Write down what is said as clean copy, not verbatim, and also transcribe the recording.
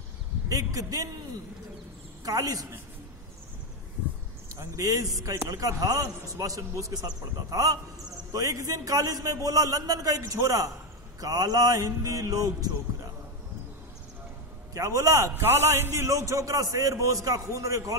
एक दिन कॉलेज में अंग्रेज का एक लड़का था, सुभाष चंद्र बोस के साथ पढ़ता था। तो एक दिन कॉलेज में बोला लंदन का एक छोरा, काला हिंदी लोग छोकरा। क्या बोला? काला हिंदी लोग छोकरा, शेर बोस का खून और।